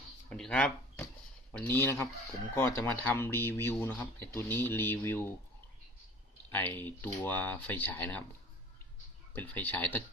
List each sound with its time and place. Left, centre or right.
0.3 s a sound: centre
1.5 s speech: centre
6.5 s speech: centre
9.3 s speech: centre